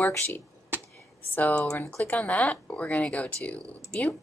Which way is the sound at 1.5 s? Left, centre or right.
Centre.